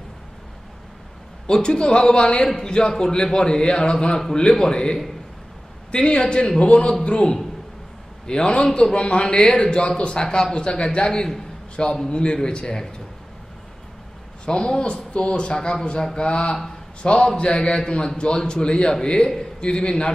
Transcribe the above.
অচ্যুত ভগবানের পূজা করলে পরে, আরাধনা করলে পরে, তিনি হচ্ছেন ভুবনদ্রুম। এই অনন্ত ব্রহ্মাণ্ডের যত শাখা পোশাখা জাগির সব মূলে রয়েছে একজন। সমস্ত শাখা পোশাখা সব জায়গায় তোমার জল চলে যাবে যদি তুমি।